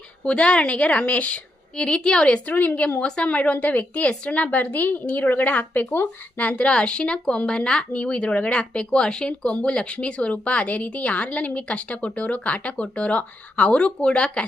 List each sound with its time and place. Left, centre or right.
0.3 s speech: left
2.5 s a woman's voice: left
3.0 s a woman's voice: centre; by 6.1 s left
6.3 s speech: left